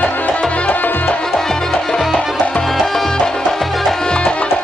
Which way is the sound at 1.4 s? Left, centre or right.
Centre.